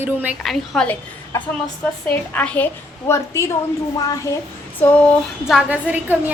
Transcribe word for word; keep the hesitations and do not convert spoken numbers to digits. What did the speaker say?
Room एक आणि hall एक, असा मस्त सेट आहे. वरती दोन रूम आहेत. सो जागा जरी कमी.